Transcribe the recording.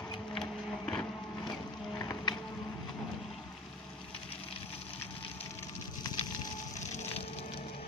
(no speech)